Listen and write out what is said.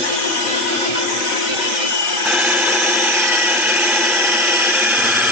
(no speech)